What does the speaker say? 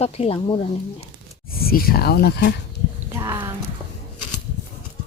ตัดทีหลังหมดอันนี้ สีขาวนะคะ ด่าง